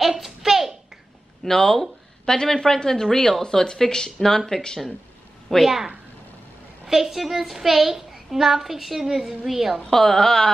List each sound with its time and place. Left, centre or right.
0.0 s a sound: centre
1.4 s speech: centre
6.9 s a woman's voice: centre
9.8 s speech: centre